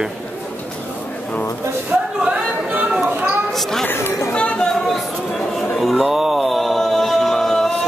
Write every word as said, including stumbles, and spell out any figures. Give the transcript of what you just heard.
Stop. Allahumma.